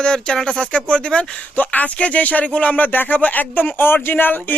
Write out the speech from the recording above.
চ্যানেলটা সাবস্ক্রাইব করে দিবেন। তো আজকে যে শাড়িগুলো আমরা দেখাবো একদম অরিজিনাল।